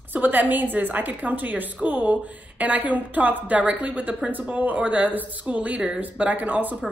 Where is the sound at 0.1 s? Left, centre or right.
Right.